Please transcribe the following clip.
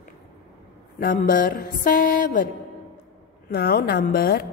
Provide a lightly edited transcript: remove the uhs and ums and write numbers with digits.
Number 7. Now number